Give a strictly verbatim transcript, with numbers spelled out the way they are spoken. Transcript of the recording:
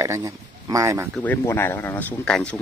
Đây anh em, mai mà cứ đến mùa này là nó xuống cành xuống.